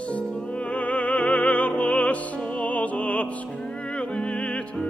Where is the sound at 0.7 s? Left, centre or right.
Left.